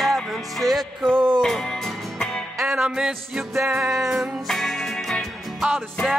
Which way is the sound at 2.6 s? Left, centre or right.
Centre.